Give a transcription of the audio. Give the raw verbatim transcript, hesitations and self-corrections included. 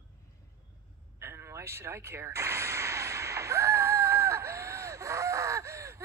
And why should I care?